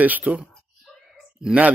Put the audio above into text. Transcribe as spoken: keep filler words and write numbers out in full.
Esto, nadie.